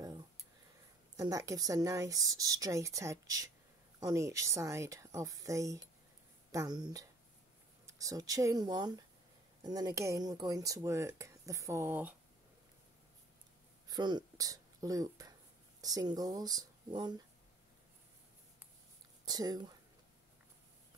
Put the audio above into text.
And that gives a nice straight edge on each side of the band. So chain one, and then again we're going to work the 4 front loop singles. 1, 2,